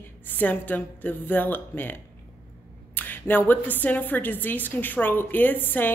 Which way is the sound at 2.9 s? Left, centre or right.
Left.